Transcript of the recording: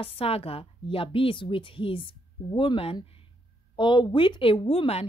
Saga, Yabis with his woman or with a woman